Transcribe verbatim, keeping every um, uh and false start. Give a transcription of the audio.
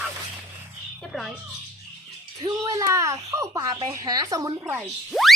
เรียบร้อย ถึงเวลาเข้าป่าไปหาสมุนไพร